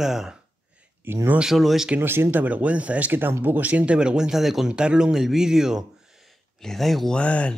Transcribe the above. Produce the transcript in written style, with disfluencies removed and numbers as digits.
Y no solo es que no sienta vergüenza, es que tampoco siente vergüenza de contarlo en el vídeo. Le da igual.